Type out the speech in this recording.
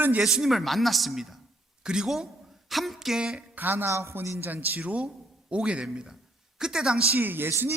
예수님을 만났습니다. 그리고 함께 가나 혼인잔치로 오게 됩니다. 그때 당시 예수님